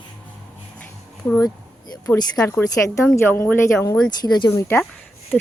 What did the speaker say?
পুরো পরিষ্কার করেছে, একদম জঙ্গলে জঙ্গল ছিল জমিটা। তো।